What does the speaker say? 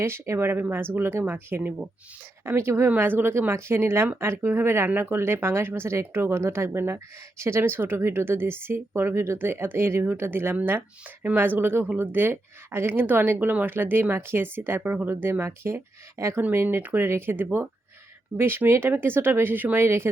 এবার আমি মাছগুলোকে মাখিয়ে নিব। আমি কীভাবে মাছগুলোকে মাখিয়ে নিলাম আর কীভাবে রান্না করলে পাঙাশ মাছের একটুও গন্ধ থাকবে না সেটা আমি ছোটো ভিডিওতে দিচ্ছি, বড় ভিডিওতে এই রিভিউটা দিলাম না। আমি মাছগুলোকে হলুদ দিয়ে আগে কিন্তু অনেকগুলো মশলা দিয়ে মাখিয়েছি, তারপর হলুদ দিয়ে মাখিয়ে এখন ম্যারিনেট করে রেখে দিব 20 মিনিট। আমি কিছুটা বেশি সময় রেখে।